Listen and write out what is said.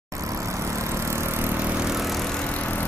(no speech)